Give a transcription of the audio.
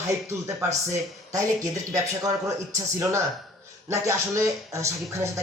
Hype তুলতে পারছে। তাইলে কি এদের কি ব্যবসা করার কোনো ইচ্ছা ছিল না, নাকি আসলে শাকিব খানের সাথে?